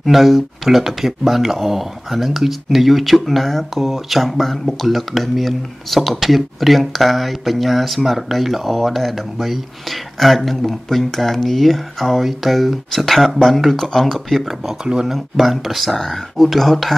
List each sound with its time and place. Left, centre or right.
0.0 s speech: centre
14.7 s speech: centre
15.3 s speech: centre